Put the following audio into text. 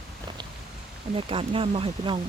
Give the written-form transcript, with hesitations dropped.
บรรยากาศงามบ่ให้พี่น้อง